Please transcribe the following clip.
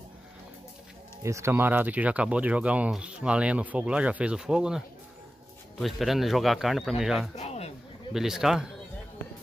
Esse camarada aqui já acabou de jogar uma lenha no fogo lá, já fez o fogo, né? Tô esperando ele jogar a carne pra mim já beliscar.